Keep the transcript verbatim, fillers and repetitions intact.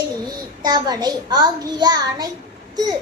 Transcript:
எலி, தவளை ஆகிய அனைத்து.